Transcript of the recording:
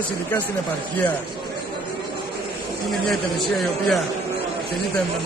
Ειδικά στην επαρχία είναι μια υπηρεσία η οποία τελείται.